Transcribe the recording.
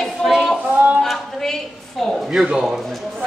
Four, 3, 4. Mio dorme.